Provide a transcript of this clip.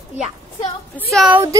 Yeah. So.